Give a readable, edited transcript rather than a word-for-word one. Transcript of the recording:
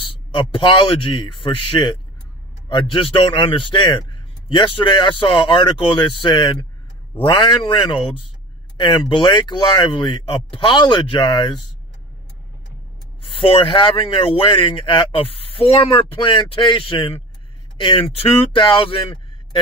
Apology for shit. I just don't understand. Yesterday, I saw an article that said Ryan Reynolds and Blake Lively apologized for having their wedding at a former plantation in 2000.